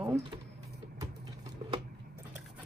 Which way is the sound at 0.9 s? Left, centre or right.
Centre.